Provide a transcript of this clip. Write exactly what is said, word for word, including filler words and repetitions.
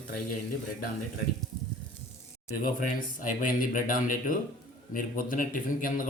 Try చేయండి. Bread omelette ready. ఇదిగో friends, అయిపోయింది బ్రెడ్ ఆమ్లెట్. మీరు పొద్దున్న టిఫిన్ కింద.